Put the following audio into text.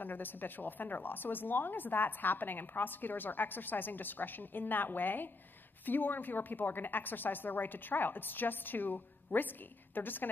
Under this habitual offender law. So as long as that's happening and prosecutors are exercising discretion in that way, fewer and fewer people are going to exercise their right to trial. It's just too risky. They're just going